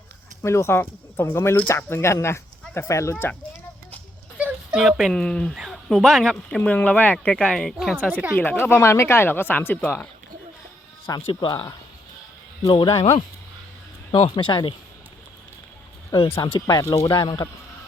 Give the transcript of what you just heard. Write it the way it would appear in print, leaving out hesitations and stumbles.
ไม่รู้เขาผมก็ไม่รู้จักเหมือนกันนะ แต่แฟนรู้จัก นี่ก็เป็นหมู่บ้านครับ ในเมืองละแวกใกล้ๆแคนซัสซิตี้แหละก็ประมาณไม่ใกล้หรอกก็30กว่า 30 กว่า โลได้มั้ง โนไม่ใช่ดิ เออ38โลได้มั้งครับ